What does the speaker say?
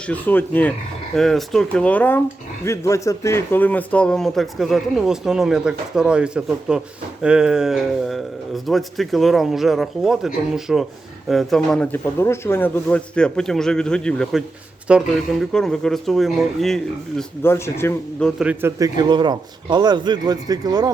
Сотні 100 кг від 20, коли ми ставимо, так сказати, ну, в основному я так стараюся, тобто з 20 кг вже рахувати, тому що це в мене типу дорощування до 20, а потім вже відгодівля. Хоч стартовий комбікорм використовуємо і далі, чим до 30 кг. Але з 20 кг.